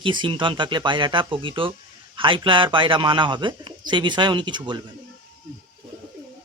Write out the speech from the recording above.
কী symptom থাকলে পায়রাটা প্রকৃত হাই ফ্লায়ার পায়রা মানা হবে, সেই বিষয়ে উনি কিছু বলবেন।